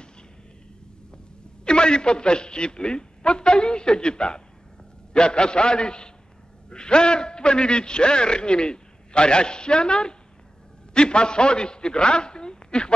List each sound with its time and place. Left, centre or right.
1.1 s a man's voice: left